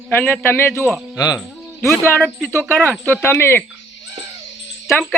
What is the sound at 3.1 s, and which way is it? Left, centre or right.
Speech, left.